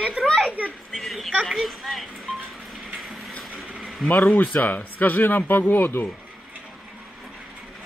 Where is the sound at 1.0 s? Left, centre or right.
Centre.